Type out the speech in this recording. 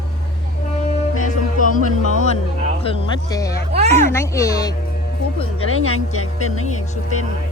แม่สมปองเพิ่นเหมาอั่นเพิ่งมาแจก นางเอกผู้ผึ่งก็ได้ยางแจกเต้นนางเอกสุเต้น